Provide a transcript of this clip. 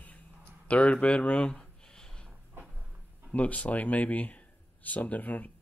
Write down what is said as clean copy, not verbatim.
Third bedroom looks like maybe something from